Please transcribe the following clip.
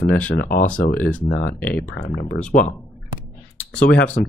Definition also is not a prime number as well. So we have some